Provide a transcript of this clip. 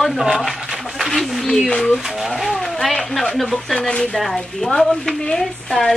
No? Kiss you. Ay, nabuksan na ni Daddy. Wow, ang bilis.